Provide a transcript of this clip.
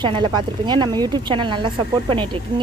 சேனலில் பார்த்துருப்பீங்க. நம்ம யூடியூப் சேனல் நல்லா சப்போர்ட் பண்ணிகிட்ருக்கீங்க.